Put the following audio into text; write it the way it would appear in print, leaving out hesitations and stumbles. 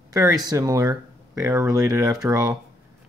Very similar. They are related after all.